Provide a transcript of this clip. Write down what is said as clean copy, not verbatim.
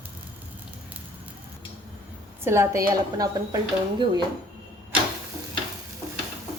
चला आता याला पण आपण पलटवून घेऊया.